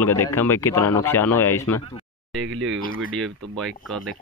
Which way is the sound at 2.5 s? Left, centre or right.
Right.